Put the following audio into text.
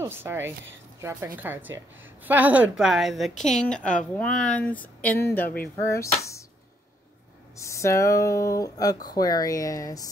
Oh, sorry, dropping cards here. Followed by the King of Wands in the reverse. So, Aquarius.